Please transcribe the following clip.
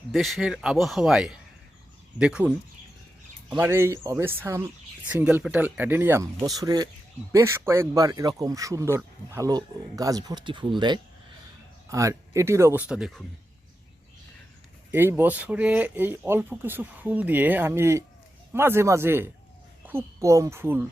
দেশের আবহাওয়ায় দেখুন, আমার এই অবেসাম single petal adenium বছরে বেশ কয়েকবার এরকম সুন্দর ভালো গাছ ভর্তি ফুল দেয়। আর এটির অবস্থা দেখুন, এই বছরে এই অল্প কিছু ফুল দিয়ে আমি মাঝে মাঝে খুব কম ফুল।